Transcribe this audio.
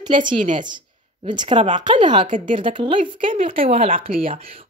الثلاثينات. بنتك راه بعقلها كدير داك ال live كامل قواها العقلية.